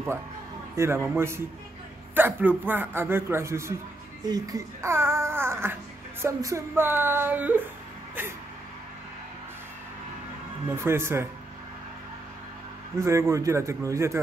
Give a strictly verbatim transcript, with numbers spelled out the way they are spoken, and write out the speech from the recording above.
Bras. Et la maman aussi tape le bras avec la chaussure. Et il crie, ah, ça me fait mal. Mes frères et sœurs, vous savez qu'aujourd'hui la technologie est très